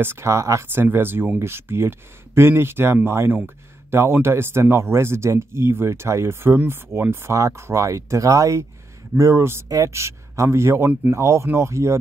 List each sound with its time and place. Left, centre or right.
0.0 s speech: right
0.8 s speech: right